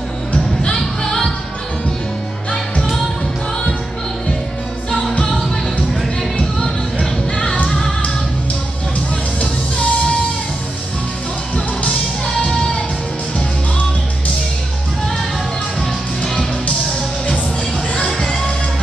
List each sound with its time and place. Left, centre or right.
0.7 s music: centre
4.9 s music: left
6.3 s music: left
9.4 s music: left
18.0 s music: centre